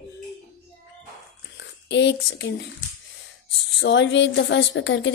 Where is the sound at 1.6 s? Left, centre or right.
Left.